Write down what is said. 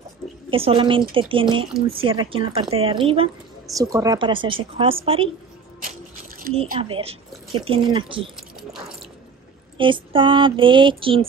Que solamente tiene un cierre aquí en la parte de arriba. Su correa para hacerse crossbody. Y a ver, ¿qué tienen aquí? Esta de 15.